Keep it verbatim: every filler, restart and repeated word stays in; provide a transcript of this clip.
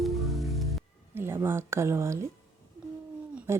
ఇలా బాగా కలవాలి.